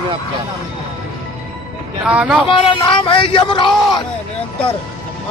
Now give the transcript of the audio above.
हमारा नाम है यमराज। निरंतर।